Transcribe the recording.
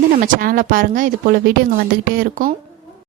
நம்ம சேனலை பாருங்கள். இது போல் வீடியோங்க வந்துக்கிட்டே இருக்கும்.